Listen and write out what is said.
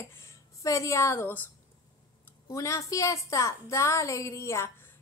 Feriados. Una fiesta da alegría.